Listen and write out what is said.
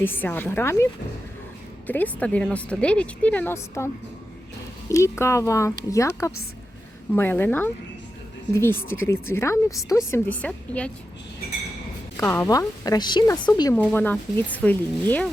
50 грамів 399,90. І кава Якобс мелена 230 грамів 175. Кава розчинна сублімована від Свелінія.